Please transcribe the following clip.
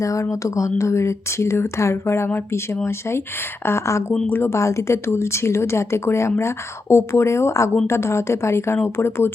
দেওয়ার মতো গন্ধ বেরোচ্ছিল। তারপর আমার পিসেমশাই আগুনগুলো বালতিতে তুলছিল যাতে করে আমরা ওপরেও আগুনটা ধরাতে পারি, কারণ ওপরে প্রচুর।